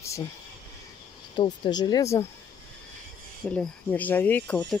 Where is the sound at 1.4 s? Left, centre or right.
Centre.